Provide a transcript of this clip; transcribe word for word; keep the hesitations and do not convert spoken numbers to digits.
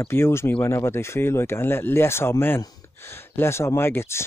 Abuse me whenever they feel like it, and let lesser men, lesser maggots.